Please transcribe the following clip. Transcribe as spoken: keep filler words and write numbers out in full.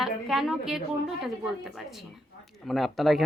কেন কে করলো এটা বলতে পারছি না। মানে আপনারা এখানে।